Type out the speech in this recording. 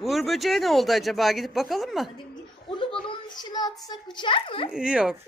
Uğur böceği ne oldu acaba? Gidip bakalım mı? Onu balonun içine atsak uçar mı? Yok.